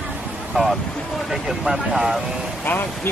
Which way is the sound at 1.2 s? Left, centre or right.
Centre.